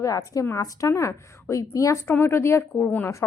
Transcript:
আজকে মাছটা না ওই পেঁয়াজ টমেটো দিয়ে আর করবো না।